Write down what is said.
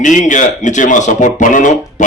நீங்க நிச்சயமா சப்போர்ட் பண்ணணும்.